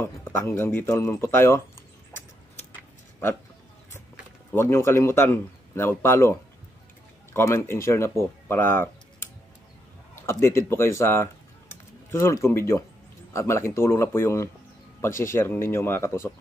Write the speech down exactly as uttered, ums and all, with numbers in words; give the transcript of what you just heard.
At hanggang dito naman po tayo. At huwag niyong kalimutan na mag-follow, comment and share na po para updated po kayo sa susunod kong video. At malaking tulong na po yung pag-share ninyo mga katusok.